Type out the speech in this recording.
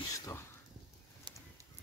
Visto.